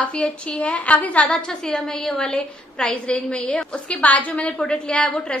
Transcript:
काफी अच्छी है, काफी ज्यादा अच्छा सीरम है ये वाले प्राइस रेंज में ये। उसके बाद जो मैंने प्रोडक्ट लिया है वो।